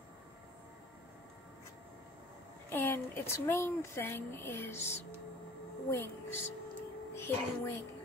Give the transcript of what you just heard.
And its main thing is wings, hidden wings.